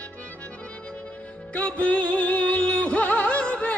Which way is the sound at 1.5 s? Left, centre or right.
Left.